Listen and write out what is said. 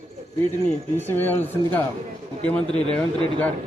వీటిని తీసివేయాల్సిందిగా ముఖ్యమంత్రి రేవంత్ రెడ్డి గారికి.